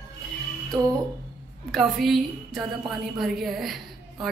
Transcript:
तो काफ़ी ज़्यादा पानी भर गया है।